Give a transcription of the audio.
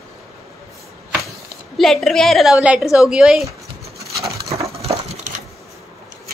Letter B आए दा, love letter सौगी होए।